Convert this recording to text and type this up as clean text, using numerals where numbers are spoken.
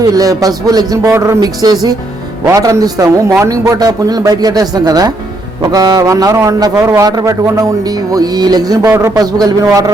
పసుపు లెగ్జిన్ powder mix చేసి water అందిస్తాము. మార్నింగ్ పూట పుంజులను బయటకు కట్టేస్తాం కదా, ఒక 1 hour 1.5 hour water పెట్టకుండా ఉండి ఈ లెగ్జిన్ పౌడర్ పసుపు కలిపిన వాటర్.